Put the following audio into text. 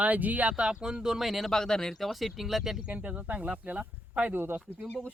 जी आता आपण 2 महिन्यानं बाग धरणार तेव्हा सेटिंगला त्या ठिकाणी त्याचा चांगला आपल्याला फायदा होत असतो. तुम्ही बघू.